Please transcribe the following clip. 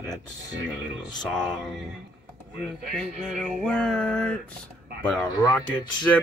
Let's sing a little song with big little words. But a rocket ship.